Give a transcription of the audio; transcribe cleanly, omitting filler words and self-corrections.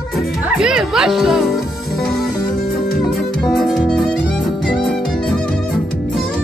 ¿Qué pasa?